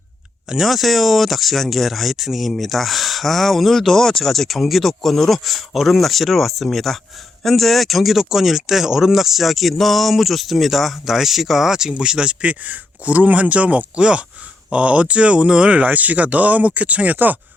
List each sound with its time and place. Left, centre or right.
0.4 s speech: centre; by 17.3 s right